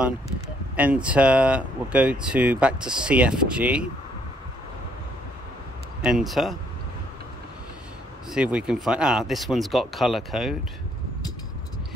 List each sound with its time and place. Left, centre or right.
0.7 s speech: centre
6.0 s speech: centre
8.3 s speech: centre